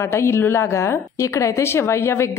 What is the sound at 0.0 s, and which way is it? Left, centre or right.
A woman's voice, left.